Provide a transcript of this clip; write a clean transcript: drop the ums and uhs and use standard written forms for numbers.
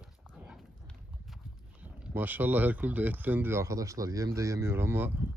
Maşallah Herkül de etlendi arkadaşlar. Yem de yemiyor ama.